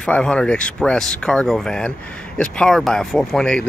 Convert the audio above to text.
500 Express cargo van is powered by a 4.8